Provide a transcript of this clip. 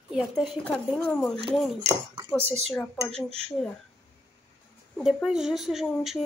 E até ficar bem homogêneo, vocês já podem tirar. Depois disso, a gente